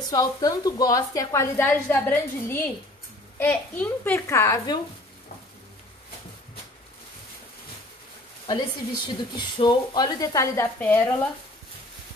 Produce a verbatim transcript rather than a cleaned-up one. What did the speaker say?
Pessoal tanto gosta e a qualidade da Brandili é impecável. Olha esse vestido que show. Olha o detalhe da pérola.